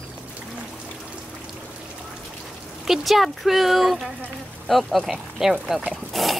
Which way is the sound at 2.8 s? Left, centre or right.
Centre.